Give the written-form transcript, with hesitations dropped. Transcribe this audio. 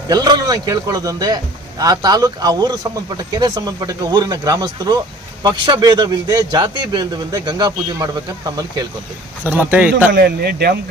ಎಲ್ಲರಲ್ಲೂ ನಾನು ಕೇಳ್ಕೊಳ್ಳೋದಂದೇ, ಆ ತಾಲೂಕು, ಆ ಊರು ಸಂಬಂಧಪಟ್ಟ ಕೆರೆ ಸಂಬಂಧಪಟ್ಟ ಊರಿನ ಗ್ರಾಮಸ್ಥರು ಪಕ್ಷ ಭೇದವಿಲ್ಲದೆ, ಜಾತಿ ಭೇದವಿಲ್ಲದೆ ಗಂಗಾ ಪೂಜೆ ಮಾಡ್ಬೇಕಂತ ತಮ್ಮಲ್ಲಿ ಕೇಳ್ಕೊಂತೀನಿ. ಸರ್, ಮತ್ತೆ ಮನೆಯಲ್ಲಿ ಡ್ಯಾಮ್.